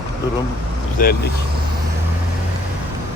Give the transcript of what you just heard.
Durum, güzellik.